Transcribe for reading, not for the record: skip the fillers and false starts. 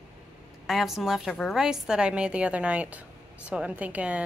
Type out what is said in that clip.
I have some leftover rice that I made the other night, so I'm thinking